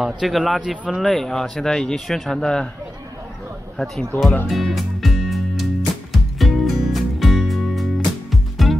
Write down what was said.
这个垃圾分类啊，现在已经宣传的还挺多的。